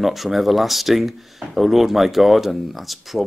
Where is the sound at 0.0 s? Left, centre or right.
Centre.